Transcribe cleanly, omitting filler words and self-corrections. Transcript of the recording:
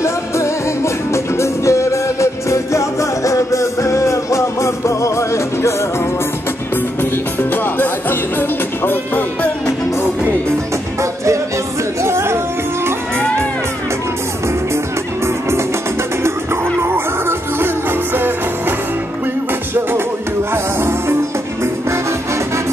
Nothing, getting it together, every man, woman, boy, and girl. 2, 1. Окей. Окей. If you don't know how to do it, say, we will show you how.